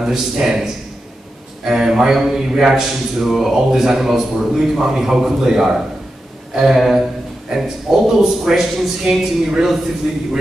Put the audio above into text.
Understand. My only reaction to all these animals were, "Look, mommy, how cool they are." And all those questions came to me relatively